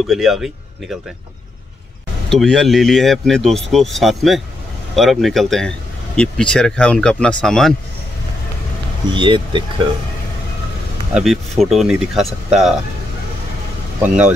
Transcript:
तो गली आ गई, निकलते हैं। तो भैया ले लिया है अपने दोस्त को साथ में और अब निकलते हैं। ये पीछे रखा है उनका अपना सामान, ये देखो। अभी फोटो नहीं दिखा सकता, पंगा हो।